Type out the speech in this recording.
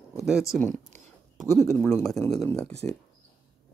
Ok, timoun. Premye grenn boul nou gen maten, nou gen grenn boul sa ki se.